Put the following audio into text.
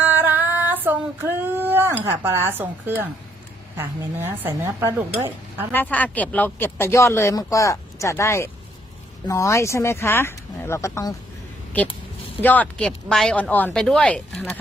ร้าทรงเครื่องค่ะปลาร้าทรงเครื่อง ค่ะ มีเนื้อใส่เนื้อปลาดุกด้วยเอาถ้าเก็บเราเก็บแต่ยอดเลยมันก็จะได้ น้อยใช่ไหมคะเราก็ต้องเก็บยอดเก็บใบอ่อนๆไปด้วยนะคะ